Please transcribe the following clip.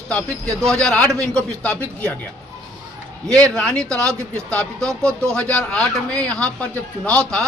विस्थापित किया, 2008 में इनको विस्थापित किया गया। ये रानी तालाब के विस्थापितों को 2008 में यहाँ पर जब चुनाव था।